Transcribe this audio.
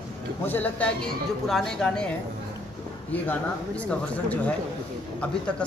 मुझे लगता है कि जो पुराने गाने हैं, ये गाना इसका वर्जन जो है अभी तक का।